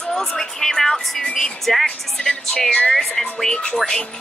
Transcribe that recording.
We came out to the deck to sit in the chairs and wait for a